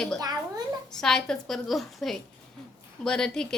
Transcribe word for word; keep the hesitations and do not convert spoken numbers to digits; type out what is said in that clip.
शाळेतच परत बोलतोय. बरं, ठीक आहे.